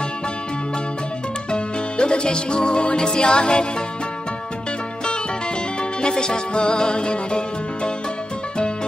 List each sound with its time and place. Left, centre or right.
1.5 s music: left
5.8 s music: left